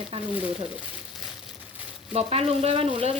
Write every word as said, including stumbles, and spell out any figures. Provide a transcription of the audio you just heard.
ป้าลุงดูเถอะลูก บอกป้าลุงด้วยว่าหนูเลิก